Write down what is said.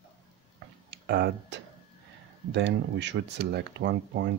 Add. Then we should select one point.